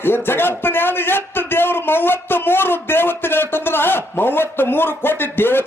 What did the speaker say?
ಜಗತ್ತಿನ್ಯಾಗ ಎತ್ತ ದೇವರು 33 ದೇವತೆಗಳಂದ್ರ 33 ಕೋಟಿ ದೇವತೆ.